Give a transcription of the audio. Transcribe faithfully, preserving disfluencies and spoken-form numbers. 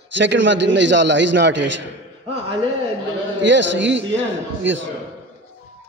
Second one is Allah, he's not here. اه علاء. Yes, he. Yes.